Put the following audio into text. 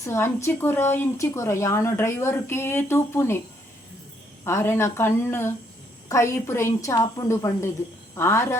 ಅಂಚಿಕೊರ ಇಂಚಿಕೊರ ಯಾನು ಡ್ರೈವರ್ಕೇ ತೂಪುನೆ. ಆರೆನ ಕಣ್ಣು ಕೈ ಪೂರ ಇಂಚ ಆಪುಂಡು ಪಂಡುದು ಆರ.